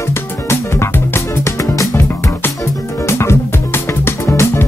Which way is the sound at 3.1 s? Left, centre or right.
Left.